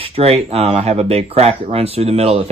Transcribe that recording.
Straight. I have a big crack that runs through the middle of the